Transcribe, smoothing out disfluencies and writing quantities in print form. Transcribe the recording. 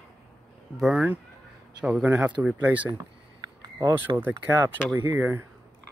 burned, so we're gonna have to replace it. Also, the caps over here.